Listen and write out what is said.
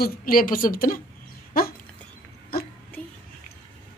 లేపు చూపుతున్నా.